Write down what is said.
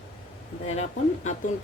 आता याला आपण आतून.